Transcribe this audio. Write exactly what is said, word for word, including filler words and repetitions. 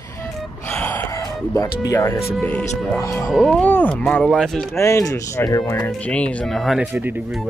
We about to be out here for days, bro. Oh, model life is dangerous. Out here wearing jeans in a hundred fifty degree weather.